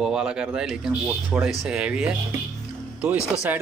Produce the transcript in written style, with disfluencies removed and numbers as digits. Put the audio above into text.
वो वाला करता है, लेकिन वो थोड़ा इससे हैवी है, तो इसको साइड।